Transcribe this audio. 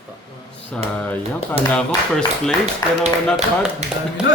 Sayang, kala ko first place, pero not bad.